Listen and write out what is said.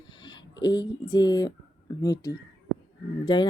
এই যে মেয়েটি, জানি না।